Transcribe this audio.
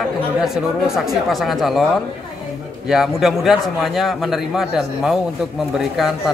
Kemudian seluruh saksi pasangan calon, ya mudah-mudahan semuanya menerima dan mau untuk memberikan.